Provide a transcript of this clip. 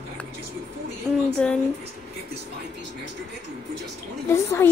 And then this is how you